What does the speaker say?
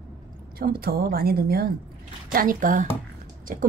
처음부터 많이 넣으면 짜니까 조금.